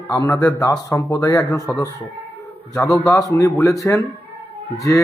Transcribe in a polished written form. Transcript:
আপনাদের দাস সম্প্রদায়ের একজন সদস্য যাদব দাস, উনি বলেছেন যে।